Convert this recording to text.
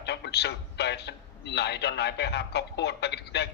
จะศึกไปไหนตอนไหนไปหักข้าวโพดไปได้